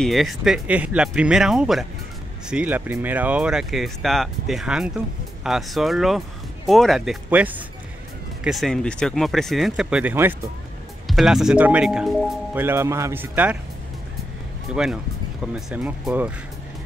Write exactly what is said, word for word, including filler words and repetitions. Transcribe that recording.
Y este es la primera obra, ¿sí? La primera obra que está dejando a solo horas después que se invistió como presidente, pues dejó esto, Plaza Centroamérica. Pues la vamos a visitar. Y bueno, comencemos por